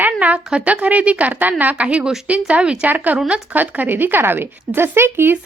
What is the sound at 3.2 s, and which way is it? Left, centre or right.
Speech, centre.